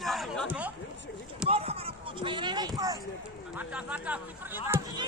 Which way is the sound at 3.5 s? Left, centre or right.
Centre.